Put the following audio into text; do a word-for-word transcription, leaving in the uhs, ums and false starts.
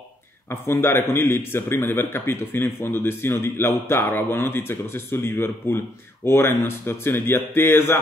Affondare con il Lipsia prima di aver capito fino in fondo il destino di Lautaro. La buona notizia è che lo stesso Liverpool ora è in una situazione di attesa.